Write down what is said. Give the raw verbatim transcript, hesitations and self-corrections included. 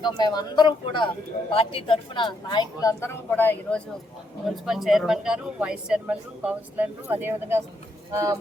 మేమందరం కూడా పార్టీ తరఫున నాయకులందరం కూడా ఈరోజు మున్సిపల్ చైర్మన్ గారు, వైస్ చైర్మన్లు, కౌన్సిలర్లు, అదేవిధంగా ఆ,